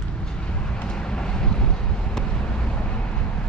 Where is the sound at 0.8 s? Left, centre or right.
Left.